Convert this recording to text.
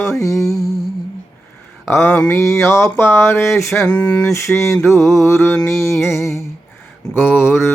আমি অপারেশন সিঁদুর নিয়ে গোর।